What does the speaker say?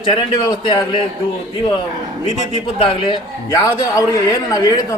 ಚರಂಡಿ ವ್ಯವಸ್ಥೆ ಆಗಲಿ, ಬೀದಿ ದೀಪದ್ದಾಗಲಿ, ಯಾವುದೇ ಅವರಿಗೆ ಏನು ನಾವು ಹೇಳಿದ್ದು.